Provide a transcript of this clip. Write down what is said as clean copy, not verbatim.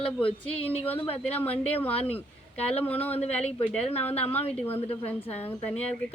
போச்சு. இன்றைக்கி வந்து பார்த்தீங்கன்னா மண்டே மார்னிங் காலைல மோனோ வந்து வேலைக்கு போயிட்டாரு. நான் வந்து அம்மா வீட்டுக்கு வந்துட்டேன் ஃப்ரெண்ட்ஸ். அங்கே தனியாக இருக்க.